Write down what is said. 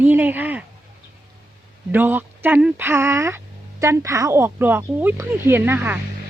นี่เลยค่ะ ดอกจันผา จันผาออกดอกอุ้ยเพิ่งเห็นนะคะ